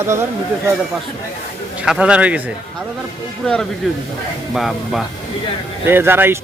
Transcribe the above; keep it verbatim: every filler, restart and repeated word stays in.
সাত হাজার, নিচে ছয় হাজার পাঁচশো। সাত হাজার হয়ে গেছে। সাত হাজার উপরে আরো বিক্রি হয়েছে। বাহ বাহ। এ যারা।